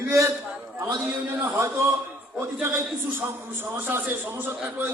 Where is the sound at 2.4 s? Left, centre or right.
Right.